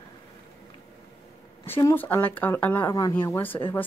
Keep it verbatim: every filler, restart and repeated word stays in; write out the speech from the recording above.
She moves uh, like a, a lot around here. What's what's